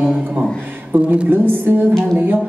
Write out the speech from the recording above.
Come on. 우리 블루스 할래요?